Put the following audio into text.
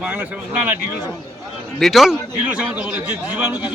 বাংলা সাবান না, না, ডিটল সাবান। ডিটল। ডিটল সাবান তো বলে যে জীবাণু কিছু।